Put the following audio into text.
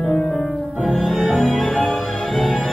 (no speech)